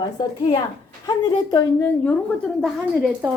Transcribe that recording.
와서 태양, 하늘에 떠 있는 이런 것들은 다 하늘에 떠.